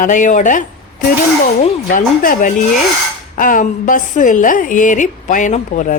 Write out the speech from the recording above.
நடையோட திரும்பவும் வந்த வழியே பஸ்ஸில் ஏறி பயணம் போகிறார்.